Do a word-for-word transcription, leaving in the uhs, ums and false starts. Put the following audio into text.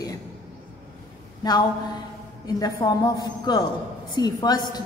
Now in the form of curve. See, first.